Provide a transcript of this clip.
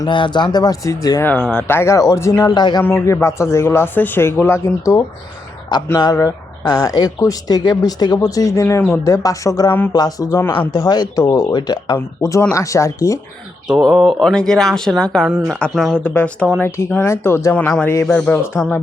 আমরা জানতে পারছি যে অরিজিনাল টাইগার মুরগির বাচ্চা যেগুলো আছে সেইগুলা কিন্তু আপনার 21 থেকে 20 থেকে 25 দিনের মধ্যে 500 গ্রাম প্লাস ওজন আনতে হয়। তো ওইটা ওজন আসে আর কি। তো অনেকের আসে না, কারণ আপনার হয়তো ব্যবস্থাপনায় ঠিক হয় নাই। তো যেমন আমার এবার ব্যবস্থাপনা।